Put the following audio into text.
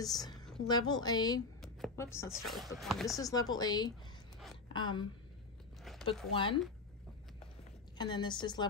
Is level A. Whoops, let's start with book one. This is level A, book one. And then this is level